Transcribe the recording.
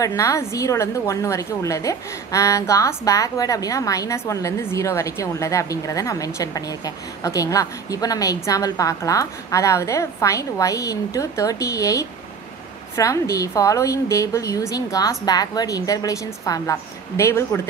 ஃபார்வர்ட்னா 0லேருந்து 1 வரைக்கும் உள்ளது. Cos backward அப்படின்னா -1லேருந்து 0 வரைக்கும் உள்ளது அப்படிங்கிறத நான் மென்ஷன் பண்ணியிருக்கேன். ஓகேங்களா? இப்போ நம்ம எக்ஸாம்பிள் பார்க்கலாம். அதாவது find y into 38 from the following table using Gauss backward interpolations formula. Table கொடுத்து.